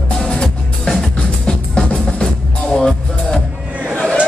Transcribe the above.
I want that.